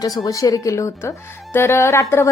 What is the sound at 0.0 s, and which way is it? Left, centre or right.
Speech, left.